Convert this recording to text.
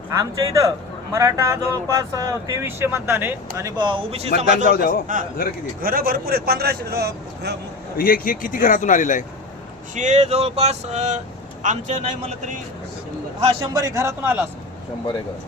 आमच्या इथं मराठा जवळपास 2300 मतदान आहे आणि ओबीसी मतदान जाऊ द्या हो. घर किती? घरं भरपूर आहेत, 1500. हे हे किती घरातून आलेलं आहे? हे जवळपास आमच्या नाही म्हणलं तरी हा 100 एक घरातून आला असं. 100 एकर.